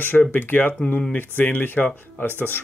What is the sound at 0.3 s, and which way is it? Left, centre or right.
Speech, left.